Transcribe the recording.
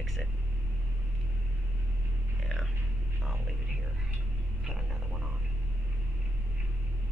Fix it. Yeah, I'll leave it here. Put another one on.